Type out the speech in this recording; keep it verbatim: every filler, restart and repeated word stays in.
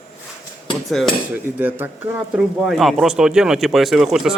Оце ось іде така труба. є. А, Просто отдельно, типу, якщо ви хочете.